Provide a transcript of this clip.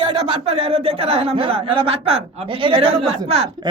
এটা বাটপার, এটা দেখে রাখেন আপনারা, এটা বাটপার, এটা বাটপার।